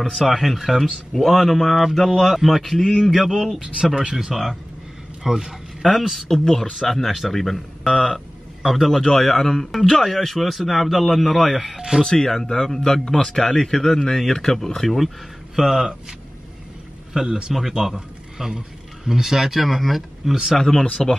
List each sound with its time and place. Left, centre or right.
0.3 s speech: centre
3.9 s a man's voice: right
4.2 s speech: centre
5.2 s a sound: centre
5.9 s speech: centre
6.2 s speech: centre
9.0 s speech: centre
12.0 s speech: centre
15.5 s speech: centre
17.3 s a man's voice: right
17.6 s speech: centre
17.9 s a sound: centre
19.0 s speech: centre
20.5 s speech: centre